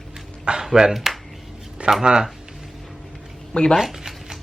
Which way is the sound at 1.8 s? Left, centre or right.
Right.